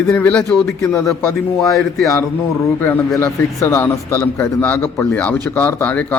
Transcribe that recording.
ഇതിന് വില ചോദിക്കുന്നത് 13,600 രൂപയാണ്. വില ഫിക്സഡ് ആണ്. സ്ഥലം കരുനാഗപ്പള്ളി. ആവശ്യക്കാർ താഴെ.